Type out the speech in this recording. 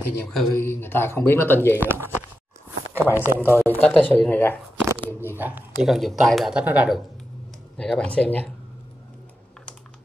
Thì nhiều khi người ta không biết nó tên gì nữa. Các bạn xem tôi tách cái sợi này ra, không dùng gì cả, chỉ cần dùng tay là tách nó ra được. Này các bạn xem nhé.